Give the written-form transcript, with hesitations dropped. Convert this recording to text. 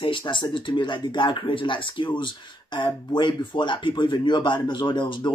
That said it to me, like the guy created like Skillz way before like people even knew about him as well. There was no